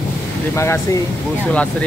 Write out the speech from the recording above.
Terima kasih Bu Sulastri.